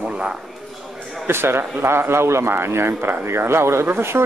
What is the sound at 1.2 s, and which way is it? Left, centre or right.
Speech, right.